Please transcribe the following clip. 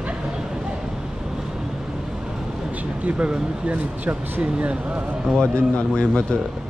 هادشي كيف بابا يعني تشاب سين يعني. هو دينا المهم هاد.